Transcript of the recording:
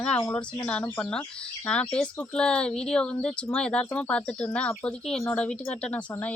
அவங்களோட சேர்ந்து நானும் பண்ணோம். நான் ஃபேஸ்புக்கில் வீடியோ வந்து சும்மா எதார்த்தமாக பார்த்துட்டு இருந்தேன். அப்போதைக்கு என்னோடய வீட்டுக்கார்ட்ட நான் சொன்னேன்.